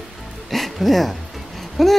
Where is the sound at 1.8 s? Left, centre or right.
Centre.